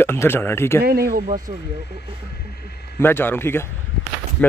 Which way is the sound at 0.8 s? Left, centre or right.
Right.